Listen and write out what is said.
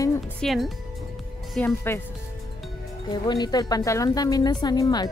100 pesos. Qué bonito. El pantalón también es animal.